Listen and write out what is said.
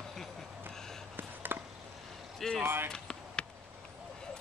Jeez. Sorry.